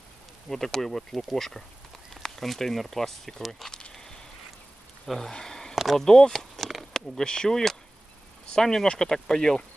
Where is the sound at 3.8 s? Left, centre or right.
Centre.